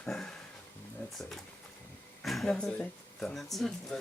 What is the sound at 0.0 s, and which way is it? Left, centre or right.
Speech, centre.